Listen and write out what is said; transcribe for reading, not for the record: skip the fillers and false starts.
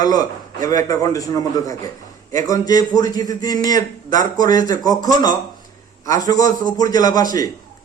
এবার একটা কন্ডিশনের মধ্যে থাকে। এখন যে পরিস্থিতি নিয়ে দাঁড় করেছে, কখনো আশুগঞ্জ উপজেলাবাসী।